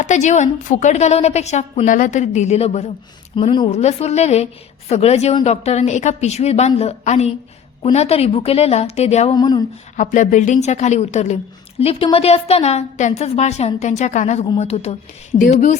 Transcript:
आता जेवण फुकट घालवण्यापेक्षा कुणाला तरी दिलेलं बरं, म्हणून उरलं सुरलेले सगळं जेवण डॉक्टरांनी एका पिशवीत बांधलं आणि कुणातरी भुकेलेला ते द्यावं म्हणून आपल्या बिल्डिंगच्या खाली उतरले. लिफ्टमध्ये असताना त्यांचंच भाषण त्यांच्या कानात घुमत होतं. देवबिव.